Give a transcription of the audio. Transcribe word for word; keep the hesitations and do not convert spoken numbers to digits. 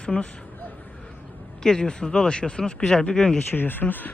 Geziyorsunuz, dolaşıyorsunuz. Güzel bir gün geçiriyorsunuz.